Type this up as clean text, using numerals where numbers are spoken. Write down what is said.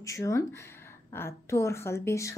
Uchun 4 xil, 5 xil.